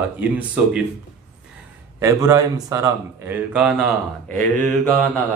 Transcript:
임소빔, 에브라임 사람 엘가나.